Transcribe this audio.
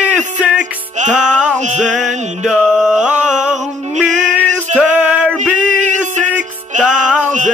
6000, oh, Mr. B6000.